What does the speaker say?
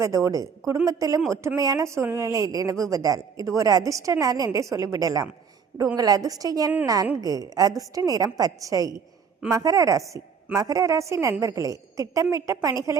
குடும்பத்திலும் ஒற்றுமையான சூழ்நிலை நிலவுவதால் இது ஒரு அதிர்ஷ்ட நாள் என்றே சொல்லிவிடலாம். உங்கள் அதிர்ஷ்ட எண் 4, அதிர்ஷ்ட நிறம் பச்சை. மகர ராசி. மகர ராசி நண்பர்களே, திட்டமிட்ட பணிகளை